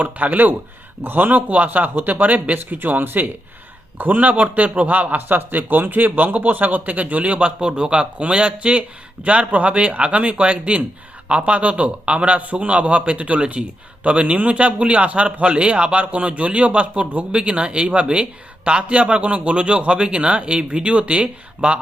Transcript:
থাকলেও ঘন কুয়াশা হতে পারে বেশ কিছু অংশে। ঘূর্ণাবর্তের প্রভাব আস্তে আস্তে কমছে, বঙ্গোপসাগর থেকে জলীয় বাষ্প ঢোকা কমে যাচ্ছে, যার প্রভাবে আগামী কয়েকদিন আপাতত আমরা শুকনো আবহাওয়া পেতে চলেছি। তবে নিম্নচাপগুলি আসার ফলে আবার কোনো জলীয় বাষ্প ঢুকবে কিনা এইভাবে, তাতে আবার কোনো গোলযোগ হবে কিনা এই ভিডিওতে বা।